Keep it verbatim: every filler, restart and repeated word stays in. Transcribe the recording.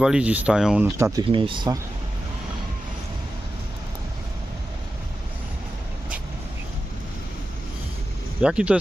Inwalidzi stają na tych miejscach. Jaki to jest?